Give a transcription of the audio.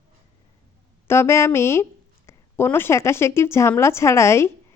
তবে আমি কোনো সেকাসেকির ঝামেলা ছাড়াই।